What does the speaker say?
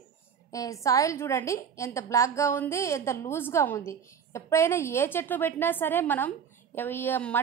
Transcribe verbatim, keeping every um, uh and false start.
Soil చూడండి ఎంత బ్లాక్గా ఉంది, ఎంత లూజ్గా ఉంది. ఎప్పుడైనా ఏ చెట్లు పెట్టినా సరే మనం.